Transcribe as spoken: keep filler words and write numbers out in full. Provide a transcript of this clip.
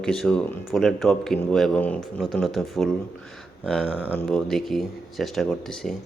কিছু ফুলের টব কিনবো এবং নতুন নতুন ফুল আনবো, দেখি চেষ্টা করতেছি।